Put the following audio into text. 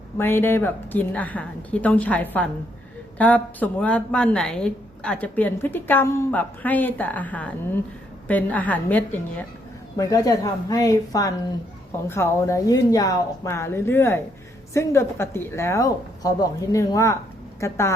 ไม่ได้แบบกินอาหารที่ต้องใช้ฟัน ถ้าสมมติว่าบ้านไหนอาจจะเปลี่ยนพฤติกรรมแบบให้แต่อาหารเป็นอาหารเม็ดอย่างเงี้ย มันก็จะทำให้ฟันของเขานะยื่นยาวออกมาเรื่อยๆ ซึ่งโดยปกติแล้วขอบอกนิดนึงว่ากระต่าย